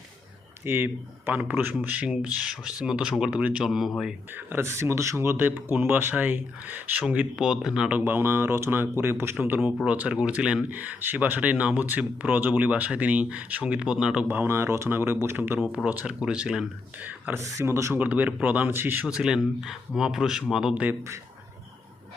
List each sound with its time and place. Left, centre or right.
0.6 s speech: right; by 3.9 s centre
4.4 s speech: right
7.3 s speech: centre
7.9 s speech: right
9.8 s speech: centre
14.3 s speech: right; by 16.6 s centre
17.0 s speech: right
17.4 s speech: right
17.9 s speech: right
18.7 s speech: right
19.0 s speech: centre